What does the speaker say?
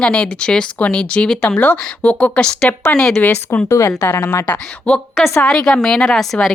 అనేది చేసుకొని జీవితంలో ఒక్కొక్క స్టెప్ అనేది వేసుకుంటూ వెళ్తారనమాట. ఒక్కసారిగా మీనరాశి వారికి.